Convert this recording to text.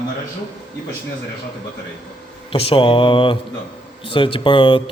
Мережу і почне заряджати батарейку. То що, а Да. це типа.